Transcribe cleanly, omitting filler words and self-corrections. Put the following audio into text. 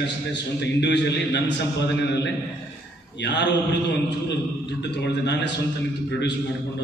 ಸ್ವಂತ ಇಂಡಿವಿಜುವಲಿ ನನ್ನ ಸಂಪಾದನೆಯಲ್ಲೇ ಯಾರೋ ಒಬ್ರದ್ದು ಒಂಚೂರು ದುಡ್ಡು ತೊಗೊಳ್ದೆ ನಾನೇ ಸ್ವಂತ ನಿಂತು ಪ್ರೊಡ್ಯೂಸ್ ಮಾಡಿಕೊಂಡು.